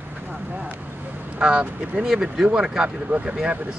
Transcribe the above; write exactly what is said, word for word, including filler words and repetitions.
Not bad. Um, if any of you do want a copy of the book, I'd be happy to.